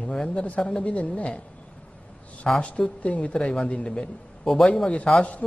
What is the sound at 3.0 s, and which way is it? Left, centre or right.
A woman's voice, left.